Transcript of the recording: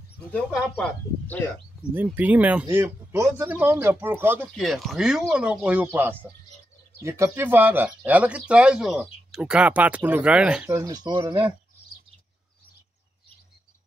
Não tem um carrapato. Aí, ó. Limpinho mesmo. Limpo. Todos os animais mesmo. Por causa do quê? Rio ou não que o rio passa? E capivara. Ela que traz o carrapato pro lugar, né? A transmissora, né?